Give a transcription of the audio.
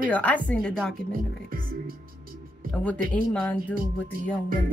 Real. I seen the documentaries of what the Imam do with the young women.